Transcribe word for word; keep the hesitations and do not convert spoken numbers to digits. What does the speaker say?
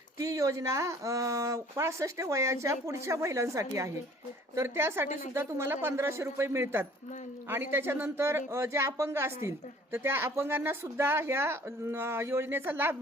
ती योजना पासष्ट वयाच्या पुढच्या महिलांसाठी आहे, तर त्यासाठी सुद्धा तुम्हाला पंधराशे रुपये मिळतात. आणि त्याच्यानंतर अ, जे अपंग असतील तर त्या अपंगांना सुद्धा ह्या अ, योजनेचा लाभ.